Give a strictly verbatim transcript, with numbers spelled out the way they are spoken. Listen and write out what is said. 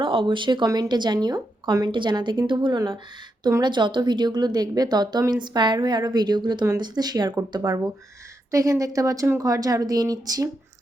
অবশ্যই কমেন্টে জানিও, কমেন্টে জানাতে কিন্তু ভুলো না। তোমরা যত ভিডিওগুলো দেখবে তত আমি ইন্সপায়ার হয়ে আরও ভিডিওগুলো তোমাদের সাথে শেয়ার করতে পারবো। তো এখানে দেখতে পাচ্ছ আমি ঘর ঝাড়ু দিয়ে নিচ্ছি।